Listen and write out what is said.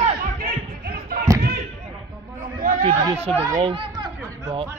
Good use of the wall, but